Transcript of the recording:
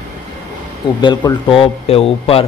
वो बिल्कुल टॉप पे ऊपर।